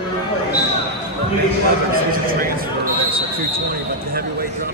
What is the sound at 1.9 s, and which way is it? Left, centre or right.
Speech, right.